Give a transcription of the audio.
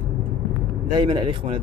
دائما الاخوان.